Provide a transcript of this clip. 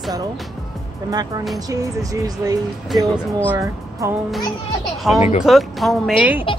Subtle. The macaroni and cheese is usually feels more home cooked, homemade.